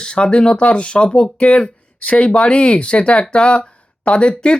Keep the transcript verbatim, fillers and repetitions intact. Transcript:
স্বাধীনতার সপক্ষের সেই বাড়ি, সেটা একটা তাদের তীর্থ।